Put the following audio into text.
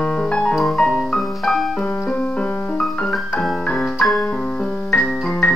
(no speech)